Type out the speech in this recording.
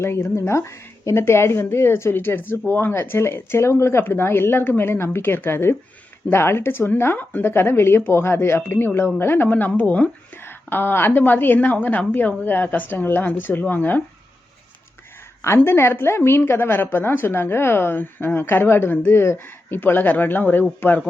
இருந்துன்னா என்னை தேடி வந்து சொல்லிட்டு எடுத்துகிட்டு போவாங்க. சிலவங்களுக்கு அப்படி தான், எல்லாருக்கும் மேலே நம்பிக்கை இருக்காது. இந்த ஆளுகிட்ட சொன்னால் அந்த கதை வெளியே போகாது அப்படின்னு உள்ளவங்களை நம்ம நம்புவோம். அந்த மாதிரி என்ன அவங்க நம்பி அவங்க கஷ்டங்கள்லாம் வந்து சொல்லுவாங்க. அந்த நேரத்தில் மீன் கதை வரப்போ தான் சொன்னாங்க, கருவாடு வந்து இப்போ உள்ள கருவாடுலாம் ஒரே உப்பாக இருக்கும்.